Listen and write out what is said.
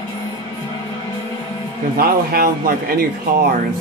Because I don't have, like, any cars.